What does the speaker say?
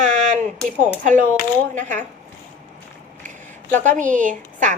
ล มีผงพะโล้นะคะ แล้วก็มี3